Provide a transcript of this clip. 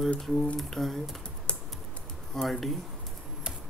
Room type ID.